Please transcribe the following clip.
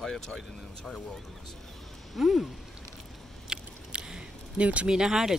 Higher tide in the entire world than this. New to me นะคะเดี๋ยว